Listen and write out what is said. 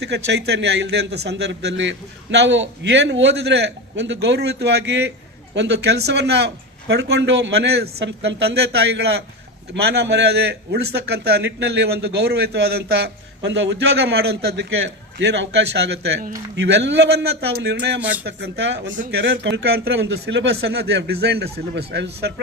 ಚೈತನ್ಯ ಇಲ್ಲದೆ ಅಂತ ಸಂದರ್ಭದಲ್ಲಿ ನಾವು ಏನು ಓದಿದ್ರೆ ಒಂದು ಗೌರವಯುತವಾಗಿ ಒಂದು ಕೆಲಸವನ್ನು ಪಡ್ಕೊಂಡು ಮನೆ ನಮ್ಮ ತಂದೆ ತಾಯಿಗಳ ಮಾನ ಮರ್ಯಾದೆ ಉಳಿಸ್ತಕ್ಕಂಥ ನಿಟ್ಟಿನಲ್ಲಿ ಒಂದು ಗೌರವಯುತವಾದಂಥ ಒಂದು ಉದ್ಯೋಗ ಮಾಡುವಂಥದ್ದಕ್ಕೆ ಏನು ಅವಕಾಶ ಆಗುತ್ತೆ, ಇವೆಲ್ಲವನ್ನ ತಾವು ನಿರ್ಣಯ ಮಾಡ್ತಕ್ಕಂಥ ಒಂದು ಕೆರಿಯರ್ ಮುಖಾಂತರ ಒಂದು ಸಿಲೆಬಸ್ ಅನ್ನ they have designed syllabus. I surprise.